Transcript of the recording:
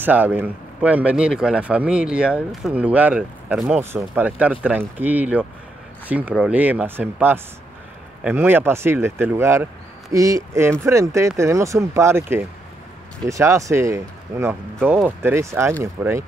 Saben, pueden venir con la familia, es un lugar hermoso para estar tranquilo, sin problemas, en paz. Es muy apacible este lugar. Y enfrente tenemos un parque que ya hace unos 2, 3 años por ahí.